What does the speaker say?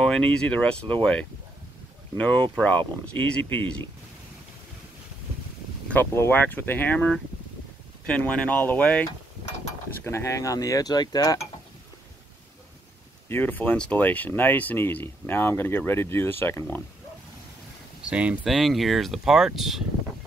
In easy the rest of the way. No problems. Easy peasy. Couple of whacks with the hammer. Pin went in all the way. Just going to hang on the edge like that. Beautiful installation. Nice and easy. Now I'm going to get ready to do the second one. Same thing. Here's the parts.